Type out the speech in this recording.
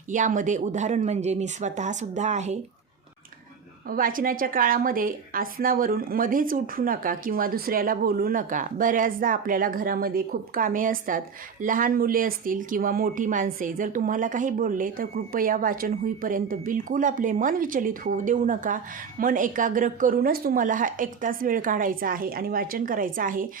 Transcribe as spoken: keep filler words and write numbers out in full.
यामध्ये उदाहरण म्हणजे मी स्वतःसुद्धा आहे. वाचनाच्या काळामध्ये आसनावरून मध्येच उठू नका किंवा दुसऱ्याला बोलू नका. बऱ्याचदा आपल्याला घरामध्ये खूप कामे असतात. लहान मुले असतील किंवा मोठी माणसे जर तुम्हाला काही बोलले तर कृपया वाचन होईपर्यंत बिलकुल आपले मन विचलित होऊ देऊ नका. मन एकाग्र करूनच तुम्हाला हा एक तास वेळ काढायचा आहे आणि वाचन करायचं आहे.